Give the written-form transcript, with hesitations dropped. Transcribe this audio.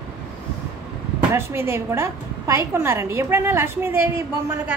లక్ష్మీదేవి కూడా పైకి ఉన్నారండి. ఎప్పుడైనా లక్ష్మీదేవి బొమ్మలు కానీ.